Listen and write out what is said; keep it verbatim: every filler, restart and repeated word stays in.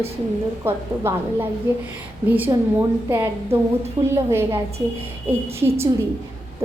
সুন্দর, কত ভালো লাগছে, ভীষণ মনটা একদম উৎফুল্ল হয়ে গেছে এই খিচুড়ি।